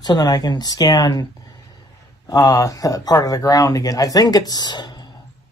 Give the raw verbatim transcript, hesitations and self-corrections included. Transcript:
So then I can scan uh, part of the ground again. I think it's